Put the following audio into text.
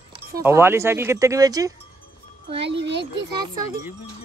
और वाली साइकिल कितने की बेची? वाली बेच दी 700 की।